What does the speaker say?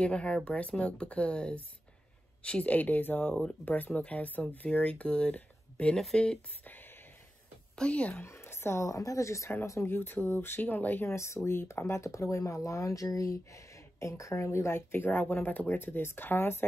Giving her breast milk because she's 8 days old. Breast milk has some very good benefits. But yeah, so I'm about to just turn on some YouTube. She gonna lay here and sleep. I'm about to put away my laundry and currently like figure out what I'm about to wear to this concert.